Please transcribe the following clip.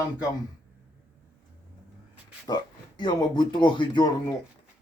Танкам. Так, я, мабуть, трохи дьорну.